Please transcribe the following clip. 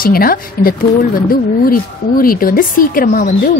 இந்த தோல் வந்து ஊறிட்டு வந்து சீக்கிரமாக வந்து.